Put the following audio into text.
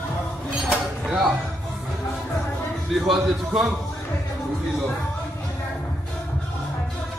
Ja. Lige hold det til kun. Helt op.